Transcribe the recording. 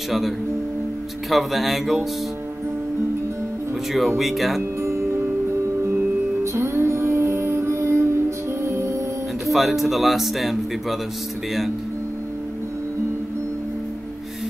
Other, to cover the angles, which you are weak at, and to fight it to the last stand with your brothers to the end.